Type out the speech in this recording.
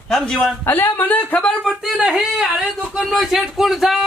કેમ જીવન? અલ્યા, મને ખબર પડતી નહીં, અરે દુકાનનો શેઠ કોણ છે?